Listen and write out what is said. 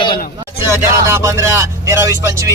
13, 10, 15, 13, 20, 25.